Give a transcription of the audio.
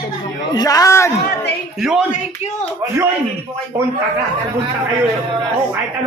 Yan! Yun! Thank you. Yun! Punta ka! Pumunta kayo. Oh, kahit ano.